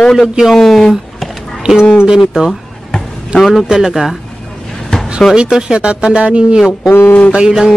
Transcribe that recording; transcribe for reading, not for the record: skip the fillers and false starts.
Nahulog yung ganito. Nahulog talaga. So, ito siya, tatandaan ninyo kung kayo lang.